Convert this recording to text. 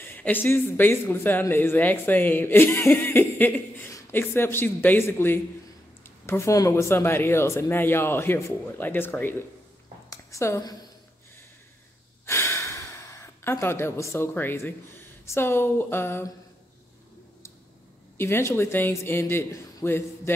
And she's basically sounding the exact same, except she's basically performing with somebody else, and now y'all here for it. Like, that's crazy. So I thought that was so crazy. So eventually things ended with